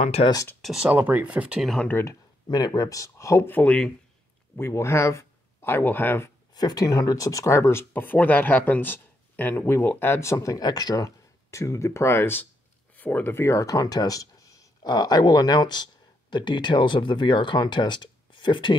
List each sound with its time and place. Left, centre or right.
0.6 s speech: centre
0.8 s speech: centre
2.4 s speech: left
3.5 s speech: centre
4.6 s speech: left
6.5 s speech: left
7.9 s speech: left
11.5 s speech: left